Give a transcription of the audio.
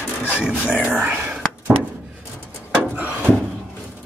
You see them there.